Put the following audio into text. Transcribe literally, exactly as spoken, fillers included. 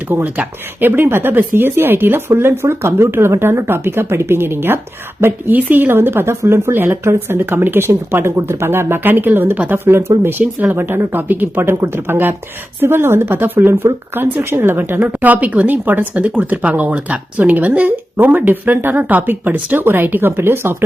இருக்கு உங்களுக்கு. எப்படின்னு பார்த்தா, இப்போ சிஎஸ்சி ஐடியில் full and full computer ரெலவெண்டான டாப்பிக்காக படிப்பீங்க நீங்க. பட் இசிஇல வந்து பார்த்தா full and full electronics and communication important கொடுத்துருப்பாங்க. மெக்கானிக்கல் வந்து பார்த்தா full and full machines ரெலவெண்டான topic important கொடுத்துருப்பாங்க. சிவில்ல வந்து பார்த்தா full and full construction ரெலவெண்டான topic வந்து இம்பார்ட்டன்ஸ் வந்து கொடுத்துருப்பாங்க உங்களுக்கு. ஸோ நீங்க வந்து ரொம்ப டிஃப்ரெண்டான டாபிக் படிச்சுட்டு ஒரு ஐடி கம்பெனியோ சாஃப்ட்வேர்.